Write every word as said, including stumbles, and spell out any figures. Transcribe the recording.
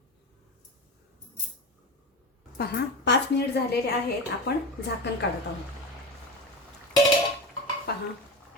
पहा, पाच मिनिट झालेले आहेत. आपण झाकण काढत आहोत. पहा.